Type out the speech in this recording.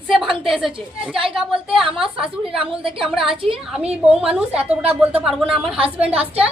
সে ভাঙতে এসেছে। জায়গা বলতে আমার শাশুড়ির আমল থেকে আমরা আছি। আমি বউ মানুষ, এতটা বলতে পারবো না। আমার হাজবেন্ড আসছে।